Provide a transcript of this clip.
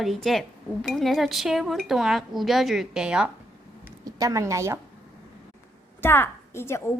이제 5분에서 7분 동안 우려줄게요. 이따 만나요. 자, 이제